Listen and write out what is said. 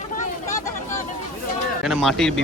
এখানে মাটির।